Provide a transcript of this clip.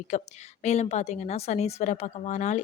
மேலும் பார்த்தீங்கன்னா சனீஸ்வர பகவானால்.